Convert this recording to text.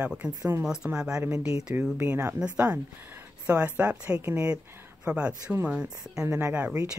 I would consume most of my vitamin D through being out in the sun. So I stopped taking it for about 2 months, and then I got